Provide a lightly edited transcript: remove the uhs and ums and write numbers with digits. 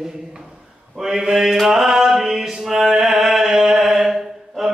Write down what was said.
אוי ורבי ישמעאל.